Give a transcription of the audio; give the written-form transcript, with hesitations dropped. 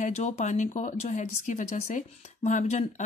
जो पानी को जो है जिसकी वजह से वहाँ पे जो।